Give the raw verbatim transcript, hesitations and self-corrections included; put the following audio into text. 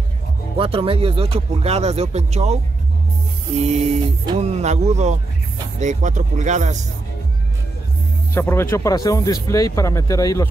Cuatro medios de ocho pulgadas de Open Choke y un agudo de cuatro pulgadas. Se aprovechó para hacer un display, para meter ahí los